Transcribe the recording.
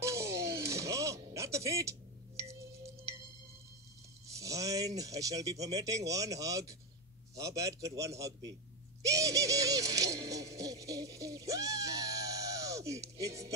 No, not the feet. Fine, I shall be permitting one hug. How bad could one hug be? It's